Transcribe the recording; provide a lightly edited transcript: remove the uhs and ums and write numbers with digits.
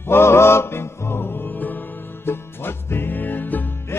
Hoping for what's been.